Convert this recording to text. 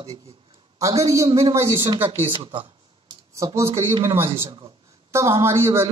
देखिए, अगर ये मिनिमाइजेशन का केस होता, सपोज करिए मिनिमाइजेशन का, तब हमारी ये वैल्यू।